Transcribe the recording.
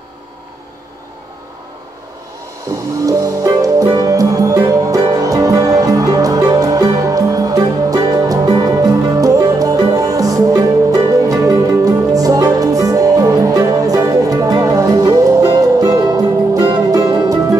Todo abraço é muito bem-vindo, só que o seu é mais apertado.